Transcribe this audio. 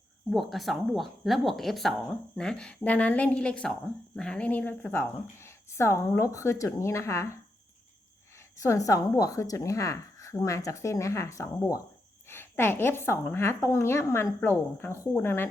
บวกกับ 2 บวก แล้วบวกกับ F2 นะ ดังนั้นเล่นที่เลข2นะคะ เล่นที่เลข2 2ลบคือจุดนี้นะคะ ส่วน 2 บวกคือจุดนี้ค่ะ คือมาจากเส้นนี้ค่ะ2บวก แต่ F2 นะคะ ตรงนี้มันโปร่งทั้งคู่ดังนั้น